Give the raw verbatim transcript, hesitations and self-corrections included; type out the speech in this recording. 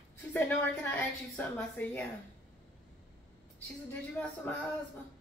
She said, Nora, can I ask you something? I said, yeah. She said, did you mess with my husband?